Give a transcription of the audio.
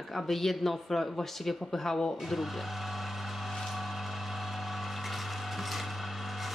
Aby jedno właściwie popychało drugie.